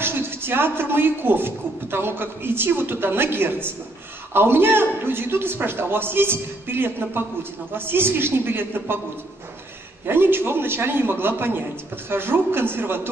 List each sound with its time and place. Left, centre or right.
0.0 s a man's voice: right
10.0 s a man's voice: right